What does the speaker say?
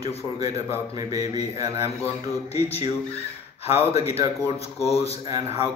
To Forget About Me Baby, and I'm going to teach you how the guitar chords goes and how